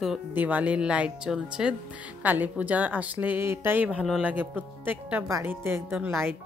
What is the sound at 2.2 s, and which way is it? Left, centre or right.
A woman's voice, right.